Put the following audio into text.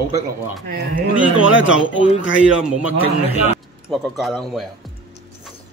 碧綠啊！呢個咧就 OK 啦，冇乜驚喜。哇，個芥蘭味啊！